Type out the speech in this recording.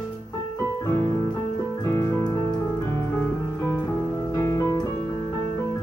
(no speech)